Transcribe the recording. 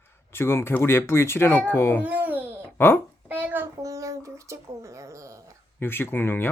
지금 개구리 예쁘게 칠해놓고. 공룡이에요. 어? 빨간 공룡, 육식 공룡이에요. 육식공룡이야?